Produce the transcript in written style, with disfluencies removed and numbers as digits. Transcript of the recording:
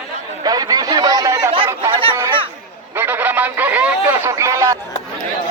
काही देशी बैल आहेत आपण पाहतोय. गट क्रमांक 1 सुटलेला.